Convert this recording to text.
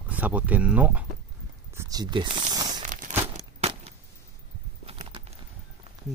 サボテンの土です。